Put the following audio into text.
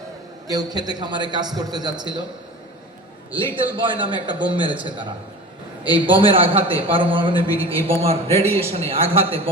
কেউ খেতে খামারে কাজ করতে যাচ্ছিল। লিটল বয় নামে একটা বোম মেরেছে তারা। এই বোমের আঘাতে, পারমাণবিক এই বোমার রেডিয়েশনে আঘাতে।